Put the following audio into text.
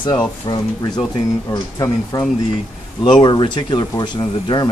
Itself from resulting or coming from the lower reticular portion of the dermis.